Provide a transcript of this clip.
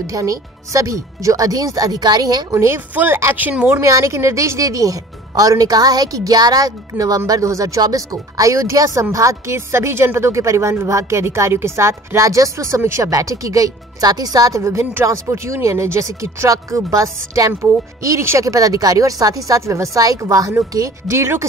अयोध्या ने सभी जो अधीनस्थ अधिकारी हैं उन्हें full action mode में आने के निर्देश दे दिए हैं और उन्हें कहा है कि 11 नवंबर 2024 को अयोध्या संभाग के सभी जनपदों के परिवहन विभाग के अधिकारियों के साथ राजस्व समीक्षा बैठक की गई। साथ ही साथ विभिन्न ट्रांसपोर्ट यूनियन जैसे कि truck, bus, tempo, e rickshaw के पदाधिकारियों और साथ ही साथ व्यावसायिक वाहनों के डीलरों के।